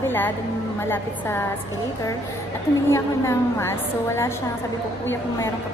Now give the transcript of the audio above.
Kabila, dun malapit sa escalator. At humingi ako ng mask. So wala siyang, sabi ko, "Kuya, kung mayroon ka."